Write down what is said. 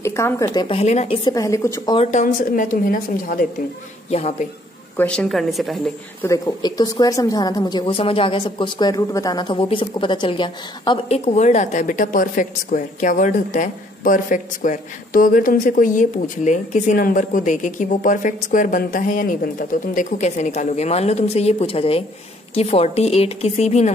एक काम करते हैं, पहले ना इससे पहले कुछ और टर्म्स मैं तुम्हें ना समझा देती हूँ यहाँ पे क्वेश्चन करने से पहले। तो देखो, एक तो स्क्वायर समझाना था मुझे, वो समझ आ गया सबको, स्क्वायर रूट बताना था वो भी सबको पता चल गया। अब एक वर्ड आता है बेटा परफेक्ट स्क्वायर। क्या वर्ड होता है? Perfect square. तो अगर तुमसे कोई ये पूछ ले किसी नंबर को देके कि वो परफेक्ट स्क्वायर बनता है या नहीं बनता, तो तुम देखो कैसे निकालोगे। मान लो तुमसे ये पूछा जाए कि 48 किसी भी